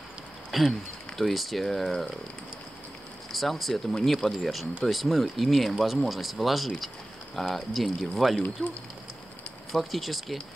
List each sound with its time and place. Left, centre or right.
0.5 s speech: centre
3.3 s speech: centre
8.6 s speech: left
9.8 s speech: centre